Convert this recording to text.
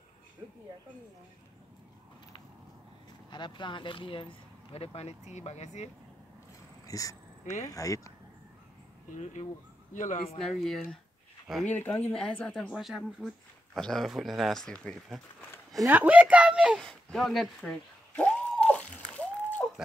Look here, come here. And I plant the babes, but they on the tea bag, you see? This? Eh? I eat. Yellow. It's not real. You really can't give me ice water to wash up my foot? Wash up my foot and nasty people. Not wake up me! Don't get fresh. Ooh! Ooh!